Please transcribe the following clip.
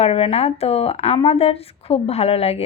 পারবে না। তো আমাদের খুব ভালো লাগে।